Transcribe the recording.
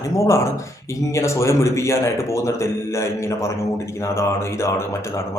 അനുമോളാണ് ഇങ്ങനെ സ്വയം വെളുപ്പിക്കാനായിട്ട് പോകുന്നിടത്തെല്ലാം ഇങ്ങനെ പറഞ്ഞുകൊണ്ടിരിക്കുന്നത്, അതാണ് ഇതാണ് മറ്റതാണ്.